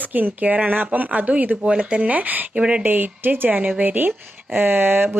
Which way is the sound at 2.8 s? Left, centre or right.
Right.